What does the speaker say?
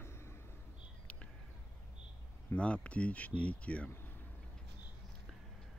На птичнике.